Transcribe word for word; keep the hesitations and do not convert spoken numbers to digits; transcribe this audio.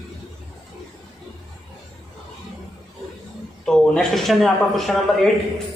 तो next question है आपका question number eight.